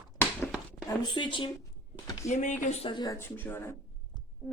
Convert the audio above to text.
Ben bir su içeyim. Yemeği göstereceğim şimdi şöyle.